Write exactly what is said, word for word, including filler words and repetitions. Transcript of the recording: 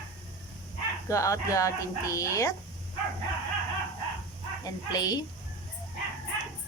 Go out, go out, Tintit. And play.